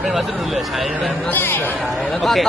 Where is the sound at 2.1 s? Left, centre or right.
Centre.